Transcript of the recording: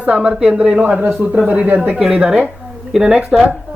ಸಾಮರ್ಥ್ಯ ಅಂದ್ರೇನು, ಅದರ ಸೂತ್ರ ಬರೀರಿ ಅಂತ ಕೇಳಿದ್ದಾರೆ. ಇನ್ನು ನೆಕ್ಸ್ಟ್.